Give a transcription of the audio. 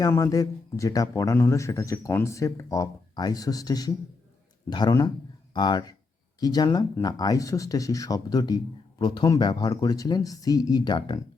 আমাদের যেটা পড়ানো হলো সেটা হচ্ছে কনসেপ্ট অফ আইসোস্টেসি ধারণা। আর কি জানলাম না, আইসোস্টেসি শব্দটি প্রথম ব্যবহার করেছিলেন সিই ডাটন।